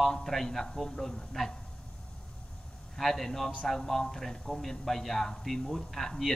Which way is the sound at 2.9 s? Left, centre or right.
Centre.